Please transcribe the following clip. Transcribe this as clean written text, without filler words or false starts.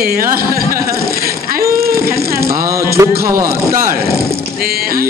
아유, 감사합니다. 아, 조카와 딸. 네.